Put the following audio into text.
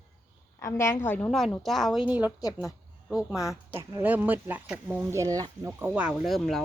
อำแดงถอยหนูหน่อยหนูจะเอาไว้นี่รถเก็บหน่อยลูกมาจ้ะมันเริ่มมืดละ6 โมงเย็นละนกก็ว่าวเริ่มร้อง